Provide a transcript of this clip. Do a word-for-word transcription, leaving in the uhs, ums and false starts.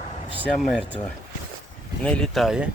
Вся мертва. Не літає.